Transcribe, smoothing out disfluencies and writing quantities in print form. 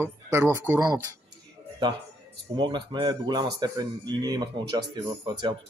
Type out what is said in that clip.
перла в короната. Да, спомогнахме до голяма степен и ние имахме участие в цялото.